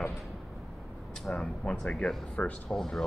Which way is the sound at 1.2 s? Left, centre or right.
Centre.